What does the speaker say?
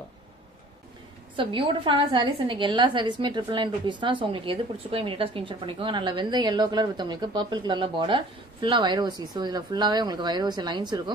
So பியூட்டிஃபுல்லான சாரீஸ். இன்னைக்கு எல்லா சாரீஸுமே 999 ருபீஸ் தான். ஸோ உங்களுக்கு எது பிடிச்சிருக்கோ இமீடியட்டா ஸ்கிரீன்ஷாட் பண்ணிக்கோங்க. நல்லா வெந்த yellow colour with உங்களுக்கு பர்பிள் கலர்ல பார்டர், ஃபுல்லா வைரோசி. ஸோ இதுல ஃபுல்லாவே உங்களுக்கு வைரோசி லைன்ஸ் இருக்கும்.